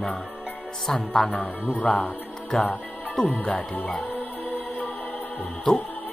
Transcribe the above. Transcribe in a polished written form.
Santana Nuraga Tunggadewa untuk